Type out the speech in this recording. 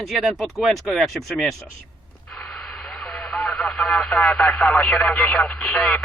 1 pod kółeczko, jak się przemieszczasz. Bardzo w swoją stronę tak samo 73.